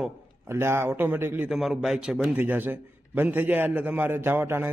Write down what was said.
એટલે આ ઓટોમેટિકલી તમારું બાઇક છે બંધ થઈ જશે. બંધ થઈ જાય એટલે તમારે જવા ટાણે.